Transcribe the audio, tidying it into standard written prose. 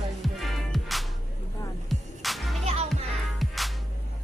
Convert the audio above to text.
ไม่ได้เอามา